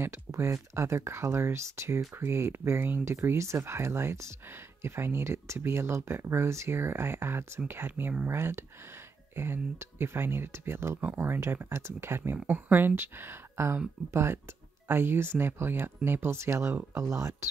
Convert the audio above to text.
It with other colors to create varying degrees of highlights. If I need it to be a little bit rosier, I add some cadmium red, and if I need it to be a little more orange, I add some cadmium orange. But I use Naples yellow a lot.